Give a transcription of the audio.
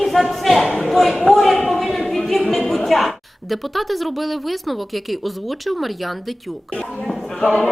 За це той уряд повинен піти в небуття. Депутати зробили висновок, який озвучив Мар'ян Дитюк.